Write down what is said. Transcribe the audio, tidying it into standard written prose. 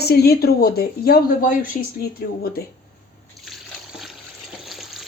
Літру води. Я вливаю 6 літрів води.